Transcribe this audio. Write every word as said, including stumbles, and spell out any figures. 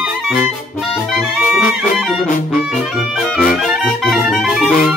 (no speech)